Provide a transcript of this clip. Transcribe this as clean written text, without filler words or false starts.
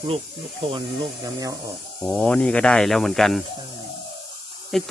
ลูกโทนลูกยังไม่เอาออก โอ้นี่ก็ได้แล้วเหมือนกัน ใช่ ไอ้